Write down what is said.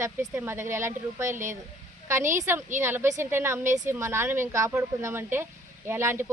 తప్పిస్తే మా దగ్గర ఎలాంటి రూపాయలు లేదు. కనీసం ఈ 40 సెంట్లైనా అమ్మేసి మా నాన్న మేము కాపాడుకుందామంటే ఎలాంటి.